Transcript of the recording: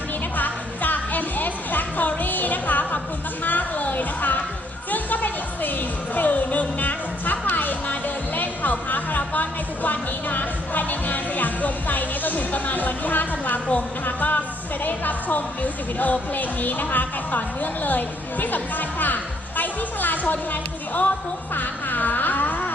นี้นะคะ จาก MS Factory นะคะ ขอบคุณมาก ๆ เลยนะคะ ซึ่งก็เป็นอีกสื่อหนึ่งนะ ถ้าใครมาเดินเล่นเขาพาพารากอนในทุกวันนี้นะคะภายในงานสยามรวมใจนี้จนถึงประมาณวันที่ 5 ธันวาคมนะคะ ก็จะได้รับชมมิวสิกวิดีโอเพลงนี้นะคะ กันต่อเนื่องเลย ที่สำคัญค่ะ ไปที่ชลาชลแฮนด์สตูดิโอทุกสาขา